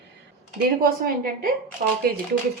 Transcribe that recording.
దీనికోసం ఏంటంటే పావు కేజీ 250.